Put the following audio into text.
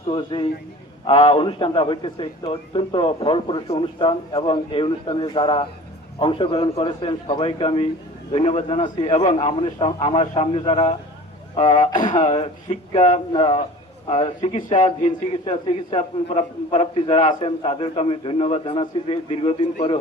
তো যেই অনুষ্ঠানটা হইতেছে, এটা অত্যন্ত ফলপ্রসূ অনুষ্ঠান এবং এই অনুষ্ঠানে যারা অংশগ্রহণ করেছেন সবাইকে আমি ধন্যবাদ জানাচ্ছি। এবং আমার সামনে যারা শিক্ষা চিকিৎসাধীন চিকিৎসা প্রাপ্তি যারা আছেন তাদেরকে আমি ধন্যবাদ জানাচ্ছি যে দীর্ঘদিন পরে।